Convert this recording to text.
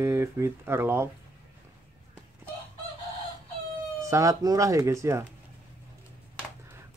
With Orlov. Sangat murah ya guys ya.